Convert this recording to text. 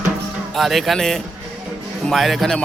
আর এখানে মায়ের এখানে।